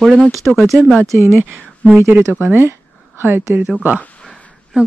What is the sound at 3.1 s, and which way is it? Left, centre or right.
Speech, right.